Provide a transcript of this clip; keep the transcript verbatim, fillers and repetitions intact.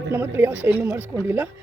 ನಮ್ಮ ಹತ್ರ ಯಾವ ಸೈನು ಮಾಡಿಸ್ಕೊಂಡಿಲ್ಲ.